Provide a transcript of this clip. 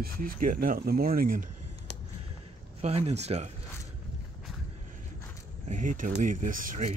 She's getting out in the morning and finding stuff. I hate to leave this right